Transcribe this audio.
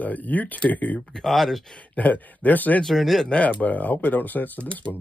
YouTube, God, they're censoring it now, but I hope they don't censor this one.